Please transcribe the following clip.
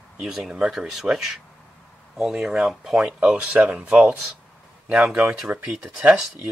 Using the mercury switch, only around 0.07 volts. Now I'm going to repeat the test.